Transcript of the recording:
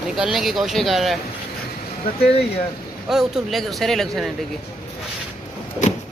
निकलने की कोशिश कर रहा है। तेरे ही है। ओए उधर लग सरे लग सने डिगी।